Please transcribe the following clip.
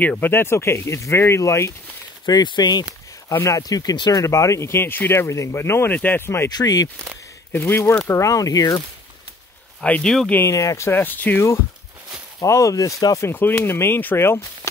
Here, but that's okay. It's very light, very faint. I'm not too concerned about it. You can't shoot everything, but knowing that that's my tree, as we work around here, I do gain access to all of this stuff, including the main trail.